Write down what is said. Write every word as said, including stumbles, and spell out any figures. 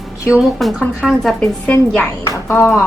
คิ้วมุกมันค่อนข้างจะเป็นเส้นใหญ่แล้วก็